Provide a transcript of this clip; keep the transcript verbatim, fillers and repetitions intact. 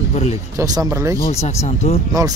Birlik. To'qson birlik. Nol sakson to'rt. Nol.